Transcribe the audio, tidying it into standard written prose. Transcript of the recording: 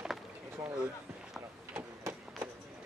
Which one?